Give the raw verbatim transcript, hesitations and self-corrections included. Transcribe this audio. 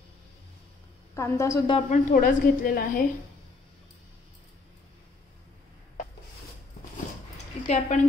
कांदासुद्धा आपण थोडाच घेतलेला आहे. इथे आपण.